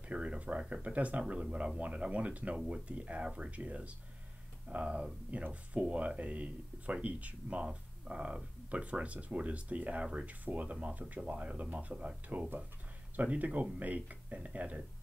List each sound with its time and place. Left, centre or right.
0.1 s speech: centre